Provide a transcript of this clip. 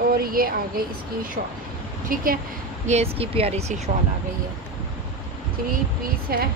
और ये आ गई इसकी शॉल, ठीक है, ये इसकी प्यारी सी शॉल आ गई है। 3 पीस है।